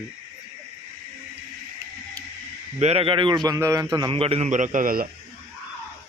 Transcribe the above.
ಬೇರೆ ಗಾಡಿಗಳು ಬಂದವೆ ಅಂತ ನಮ್ಮ ಗಾಡಿನೂ ಬರೋಕ್ಕಾಗಲ್ಲ.